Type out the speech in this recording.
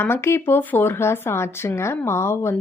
நமக்கு இப்போது 4 ஹார்ஸ் ஆச்சுங்க. மாவு வந்து.